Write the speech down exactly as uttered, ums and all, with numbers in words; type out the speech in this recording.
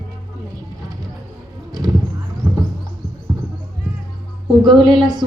उगवलेला.